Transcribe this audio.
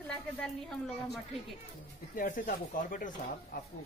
ला के डाल ली हम लोग मट्टी के। इतने अरसे से आपको कॉर्पोरेटर साहब आपको।